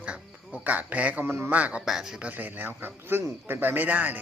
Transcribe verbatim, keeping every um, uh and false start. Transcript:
ครับ โอกาสแพ้ก็มันมากกว่า แปดสิบเปอร์เซ็นต์แล้วครับ ซึ่งเป็นไปไม่ได้เลย